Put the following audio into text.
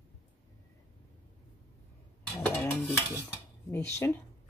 Här är en liten mission.